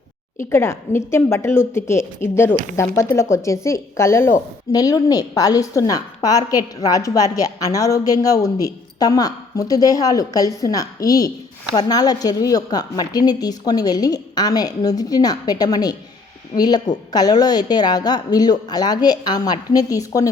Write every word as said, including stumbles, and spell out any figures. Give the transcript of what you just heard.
ఇక్కడ నిత్యం బట్టలు ఉతికే ఇద్దరు దంపతులకు వచ్చేసి కలలో నెల్లూరుని పాలిస్తున్న పార్కెట్ రాజు భార్య అనారోగ్యంగా ఉంది. తమ మృతదేహాలు కలిసిన ఈ స్వర్ణాల చెరువు యొక్క మట్టిని తీసుకొని వెళ్ళి ఆమె నుదుటిన పెట్టమని వీళ్లకు కలలో అయితే రాగా, వీళ్ళు అలాగే ఆ మట్టిని తీసుకొని.